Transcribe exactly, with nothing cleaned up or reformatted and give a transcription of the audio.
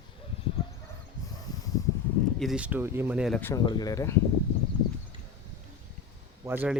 ಇದಿಷ್ಟು ಈ ಮನೆಯ ಲಕ್ಷಣಗಳು ಗೆಳೆಯರೆ. ವಾಜರಳ್ಳಿ.